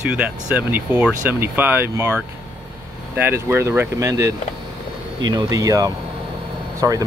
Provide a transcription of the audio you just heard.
To that 74, 75 mark, that is where the recommended, you know, the